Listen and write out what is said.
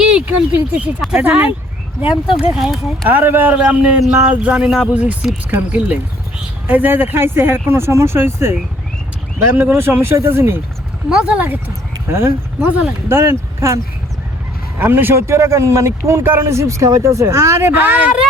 কি কোন পিরিতে? এই যে নেন। দেন তো গে খাই খাই। আরে ভাই, আরে ভাই, আপনি না জানি না বুঝি চিপস খান কিনলে। এই যে খাইছে, এর কোনো সমস্যা হয়েছে? ভাই, আপনি কোনো সমস্যা হইতেছে নি? মজা লাগে তো। হ্যাঁ? মজা লাগে। ধরেন, খান। আপনি সত্যি রাখেন, মানে কোন কারণে চিপস খাওয়াইতেছেন? আরে ভাই। আরে।